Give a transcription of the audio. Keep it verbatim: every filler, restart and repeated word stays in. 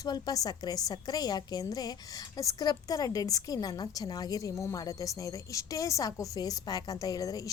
ಸ್ವಲ್ಪ ಸಕ್ಕರೆ. ಸಕ್ಕರೆ ಯಾಕೆ ಅಂದರೆ ಸ್ಕ್ರಬ್ ಥರ ಡೆಡ್ ಸ್ಕಿನ್ನನ್ನು ಚೆನ್ನಾಗಿ ರಿಮೂವ್ ಮಾಡುತ್ತೆ ಸ್ನೇಹಿತರೆ. ಇಷ್ಟೇ ಸಾಕು ಫೇಸ್ ಪ್ಯಾಕ್ ಅಂತ ಹೇಳಿದ್ರೆ.